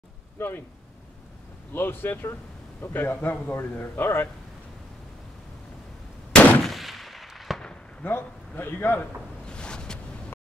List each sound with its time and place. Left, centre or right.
1.7 s a man's voice: left
6.3 s gunshot: left
6.6 s gunshot: centre
8.0 s a man's voice: left
9.5 s boat: centre